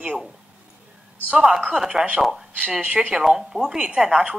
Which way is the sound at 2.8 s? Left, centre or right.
Right.